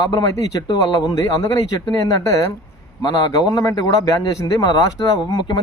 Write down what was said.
Problem అయితే ఈ చెట్టు వల్ల ఉంది. అందుకని ఈ చెట్టుని ఏంటంటే మన గవర్నమెంట్ కూడా బ్యాన్ చేసింది. మన రాష్ట్ర ఉప ముఖ్యమంత్రి.